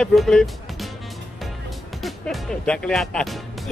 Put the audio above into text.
Bro Cliff. Udah kelihatan.